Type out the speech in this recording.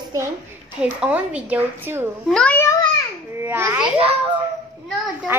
His own video too. No, you won't. Right? No, don't.